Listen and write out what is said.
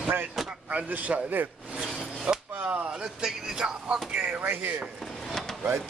Right on this side there. Up, let's take this out. Okay, right here. Right.